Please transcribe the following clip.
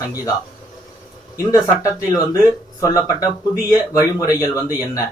சன்ஹிதா. இந்த சட்டத்தில் வந்து சொல்லப்பட்ட புதிய வழிமுறைகள் வந்து என்ன?